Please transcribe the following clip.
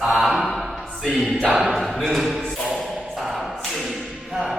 3 4 จับ1 2 3 4 5